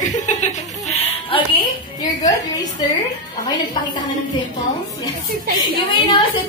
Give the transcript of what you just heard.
Okay, you're good. You may stir. Okay, nagpakita ka na ng dimples. Yes. You may now sit.